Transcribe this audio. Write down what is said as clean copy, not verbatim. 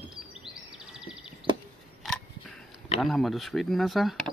Dann haben wir das Schwedenmesser.